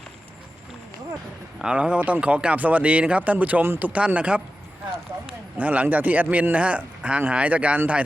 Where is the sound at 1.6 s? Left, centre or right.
Centre.